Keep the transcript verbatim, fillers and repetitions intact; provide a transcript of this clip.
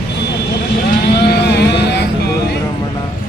ಬ್ರಾಹ್ಮಣ.